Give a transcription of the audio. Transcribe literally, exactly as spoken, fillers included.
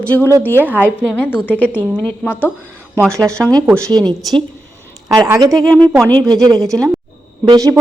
সবজিগুলো দিয়ে হাই ফ্লেমে দু থেকে তিন মিনিট মতো মশলার সঙ্গে কষিয়ে নিচ্ছি। আর আগে থেকে আমি পনির ভেজে রেখেছিলাম। বেশি।